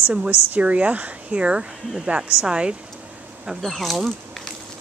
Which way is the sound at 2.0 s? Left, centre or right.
Right.